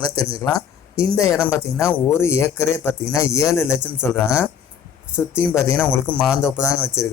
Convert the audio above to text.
தெரிஞ்சுக்கலாம். இந்த இடம் பார்த்தீங்கன்னா ஒரு ஏக்கரே பார்த்தீங்கன்னா 7 லட்சம் சொல்கிறாங்க. சுற்றியும் பார்த்தீங்கன்னா உங்களுக்கு மாந்தோப்பு தாங்க வச்சுருக்காங்க.